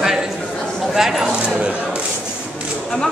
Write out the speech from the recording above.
Al bijna.